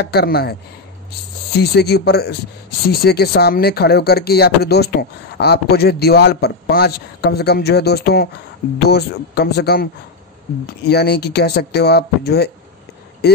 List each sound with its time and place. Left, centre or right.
0.0 s a man's voice: left
10.9 s a man's voice: left